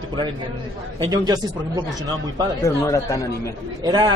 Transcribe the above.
En Young Justice, por ejemplo, funcionaba muy padre. Pero no era tan anime. Era.